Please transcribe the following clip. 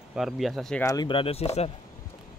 Luar biasa sekali, brother sister.